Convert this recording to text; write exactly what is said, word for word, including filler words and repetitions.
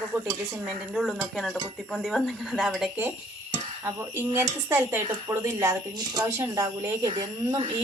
കൂട്ടിയിട്ട് സിമെൻറ്റിന്റെ ഉള്ളിൽ നിന്നൊക്കെയാണ് കേട്ടോ കുത്തിപ്പൊന്തി വന്നിരിക്കുന്നത് അവിടെയൊക്കെ. അപ്പോൾ ഇങ്ങനത്തെ സ്ഥലത്തായിട്ട് ഇപ്പോഴും ഇതില്ലാതെ ഇനി ഇപ്രാവശ്യം ഉണ്ടാകൂലേ കരുതി എന്നും ഈ.